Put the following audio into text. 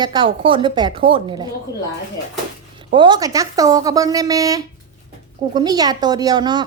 เก้าโคนหรือแปดโคนนี่แหละ โอ้ขึ้นหลายแท้ โอ้กะจักโตกะเบิ่งได้แม่ กูก็มียาโตเดียวเนาะ